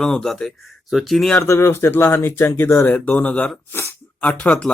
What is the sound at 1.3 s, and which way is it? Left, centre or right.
Speech, left.